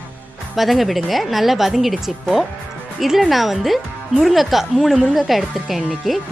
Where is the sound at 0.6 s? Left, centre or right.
Centre.